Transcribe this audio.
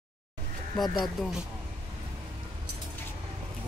بس دس دو ہن۔